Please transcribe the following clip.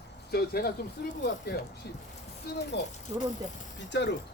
제가 좀 쓸고 갈게요. 혹시 쓰는 거 요런데. 빗자루.